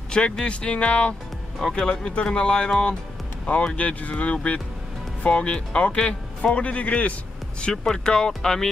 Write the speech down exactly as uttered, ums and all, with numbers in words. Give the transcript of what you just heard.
Check this thing out. Okay, let me turn the light on. Our gauge is a little bit foggy. Okay, forty degrees. Super cold. I mean,